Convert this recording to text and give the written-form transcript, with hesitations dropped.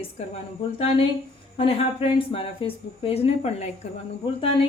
કરવાનું ભૂલતા નહીં. અને હા ફ્રેન્ડ્સ, મારા ફેસબુક પેજને પણ લાઇક કરવાનું ભૂલતા નહીં.